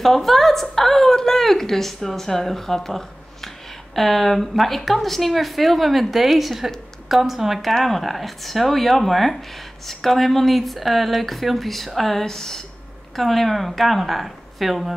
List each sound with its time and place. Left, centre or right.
0.0 s a woman's voice: centre